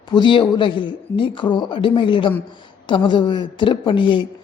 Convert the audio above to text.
புதிய உலகில் நீக்ரோ அடிமைகளிடம் தமது திருப்பணியை.